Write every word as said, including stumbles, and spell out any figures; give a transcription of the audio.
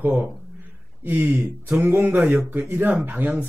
이 전공과 역극 이러한 방향.